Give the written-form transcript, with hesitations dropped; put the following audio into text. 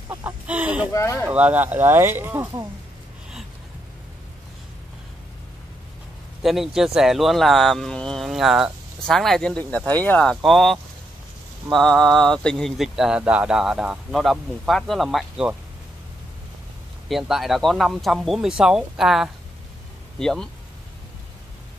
Vâng ạ, đấy. Tiên Định chia sẻ luôn là sáng nay Tiên Định đã thấy là có mà tình hình dịch nó đã bùng phát rất là mạnh rồi. Hiện tại đã có 546 ca nhiễm.